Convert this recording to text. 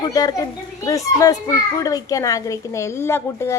കൂട്ടുകാർക്കും ക്രിസ്മസ് പുൽക്കൂട് വയ്ക്കാൻ ആഗ്രഹിക്കുന്ന എല്ലാ കൂട്ടുകാരും.